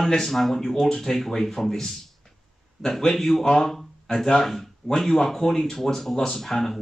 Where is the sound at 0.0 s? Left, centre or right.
Centre.